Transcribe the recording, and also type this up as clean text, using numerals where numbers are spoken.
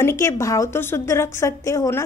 मन के भाव तो शुद्ध रख सकते हो ना।